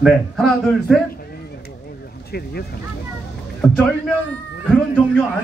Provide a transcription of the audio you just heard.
네, 하나, 둘, 셋. 쩔면 그런 종류.